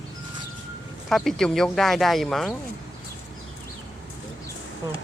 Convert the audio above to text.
ถ้าพี่จุ๋มยกได้ได้อยู่มั้ง